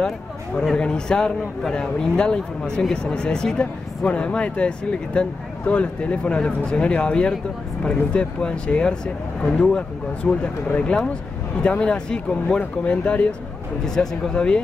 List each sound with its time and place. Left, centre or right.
0.6 s a man's voice: centre